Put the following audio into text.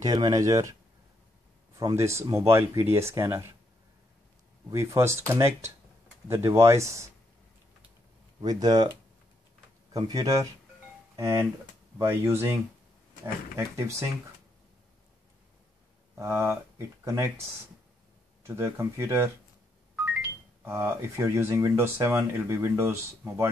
Detail Manager from this mobile PDA scanner. We first connect the device with the computer, and by using ActiveSync, it connects to the computer. If you're using Windows 7, it'll be Windows Mobile.